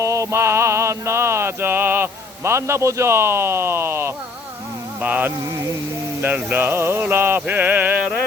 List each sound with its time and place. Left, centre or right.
0.0 s mantra: right
4.9 s mantra: right